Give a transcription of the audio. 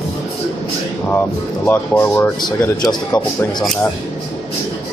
The lock bar works. I got to adjust a couple things on that.